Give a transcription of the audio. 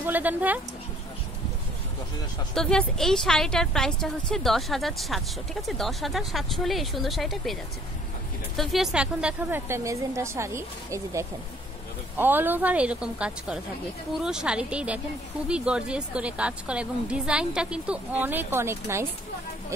বলে দেন ভাইয়া। তো ভিউয়ার্স, এই শাড়িটার প্রাইসটা হচ্ছে 10,700, ঠিক আছে? 10,700 হলে এই সুন্দর শাড়িটা পেয়ে যাচ্ছে। তো ভিউয়ার্স, এখন দেখাবো একটা মেজেন্টা শাড়ি। এই যে দেখেন, অল ওভার এরকম কাজ করা থাকবে পুরো শাড়িতেই। দেখেন খুবই গর্জিয়াস করে কাজ করা এবং ডিজাইনটা কিন্তু অনেক অনেক নাইস।